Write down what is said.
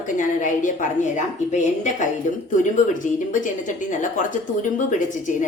ഞാനൊരു ഐഡിയ പറഞ്ഞു തരാം. ഇപ്പം എന്റെ കയ്യിലും തുരുമ്പ് പിടിച്ച്, ഇരുമ്പ് ചീനച്ചട്ടി എന്നല്ല, കുറച്ച് തുരുമ്പ് പിടിച്ച് ചീന